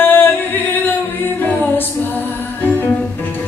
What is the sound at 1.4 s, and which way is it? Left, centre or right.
Music, left.